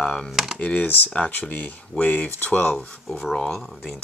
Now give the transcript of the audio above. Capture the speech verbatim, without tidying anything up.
Um, it is actually wave twelve overall of the